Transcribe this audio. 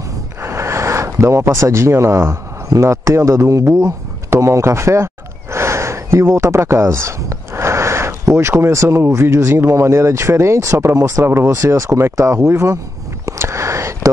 Dar uma passadinha na tenda do Umbu, tomar um café e voltar para casa. Hoje começando o videozinho de uma maneira diferente, só para mostrar para vocês como é que tá a ruiva.